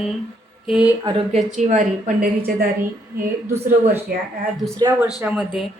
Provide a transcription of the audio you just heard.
हे आरोग्याची वारी पंढरीच्या दारी हे दुसरं वर्ष आहे. या दुसऱ्या वर्षामध्ये.